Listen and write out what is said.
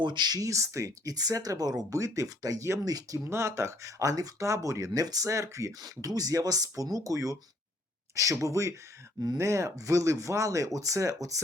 Очистить. І це треба робити в таємних кімнатах, а не в таборі, не в церкві. Друзі, я вас спонукую, щоб ви не виливали оце.